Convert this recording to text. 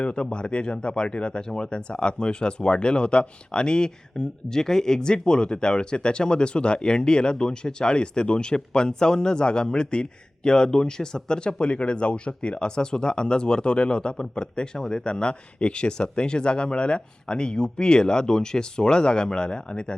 होतं भारतीय जनता पार्टीला, त्याच्यामुळे त्यांचा आत्मविश्वास वाढलेला होता. आणि जे काही एक्झिट पोल होते त्यावेळेचे, त्याच्यामध्ये सुद्धा NDAला 240 ते 255 जागा मिळतील किंवा 270च्या पलीकडे जाऊ शकतील असा सुद्धा अंदाज वर्तवलेला होता. पण प्रत्यक्षामध्ये त्यांना 187 जागा मिळाल्या आणि UPAला 216 जागा मिळाल्या आणि.